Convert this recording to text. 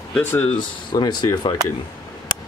This is, let me see if I can.